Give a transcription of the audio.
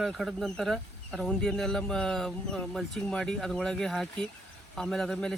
ಕಡಿದ ನಂತರ ರೌಂದಿಯನ್ನೆಲ್ಲ ಮಲ್ಚಿಂಗ್ ಮಾಡಿ ಅದರೊಳಗೆ ಹಾಕಿ, ಆಮೇಲೆ ಅದರ ಮೇಲೆ.